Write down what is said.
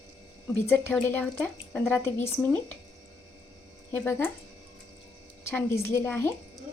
भिजत ठेवलेल्या होत्या 15 ते 20 मिनिट. हे बघा, छान भिजलेल्या आहे.